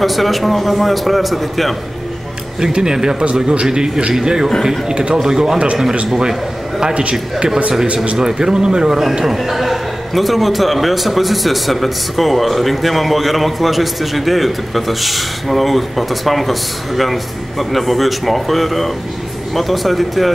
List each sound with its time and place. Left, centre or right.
0.0 s a man's voice: centre
2.6 s speech: right
6.9 s a man's voice: right
8.2 s speech: right
9.2 s a man's voice: centre